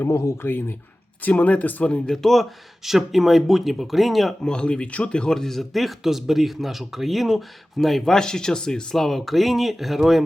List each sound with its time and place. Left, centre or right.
0.0 s speech: left
0.4 s speech: left
1.2 s speech: left
2.0 s speech: centre
4.4 s speech: centre